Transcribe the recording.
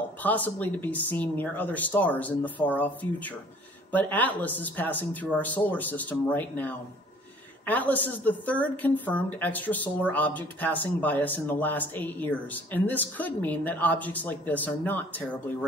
Possibly to be seen near other stars in the far-off future. But Atlas is passing through our solar system right now. Atlas is the third confirmed extrasolar object passing by us in the last 8 years, and this could mean that objects like this are not terribly rare.